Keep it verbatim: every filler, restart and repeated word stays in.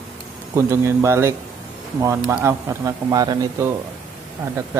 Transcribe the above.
Kunjungin balik. Mohon maaf karena kemarin itu ada.